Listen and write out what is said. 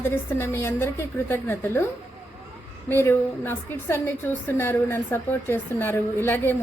ఆదరిస్తున్న మీ అందరికీ కృతజ్ఞతలు. మీరు నా స్కిట్స్ అన్నీ చూస్తున్నారు, నన్ను సపోర్ట్ చేస్తున్నారు. ఇలాగే.